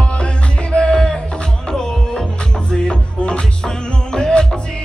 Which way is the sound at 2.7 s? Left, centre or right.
Left.